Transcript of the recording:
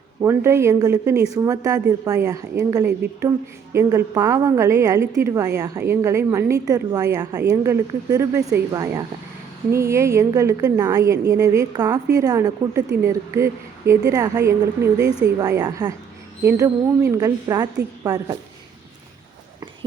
ஒன்றை எங்களுக்கு நீ சுமத்தாதிருப்பாயாக. எங்களை விட்டும் எங்கள் பாவங்களை அழித்திடுவாயாக. எங்களை மன்னித்தருள்வாயாக. எங்களுக்குக் கிருபை செய்வாயாக. நீயே எங்களுக்கு நாயன். எனவே காபிரான கூட்டத்தினருக்கு எதிராக எங்களுக்கு நீ உதவி செய்வாயாக என்று முஃமின்கள் பிரார்த்திப்பார்கள்.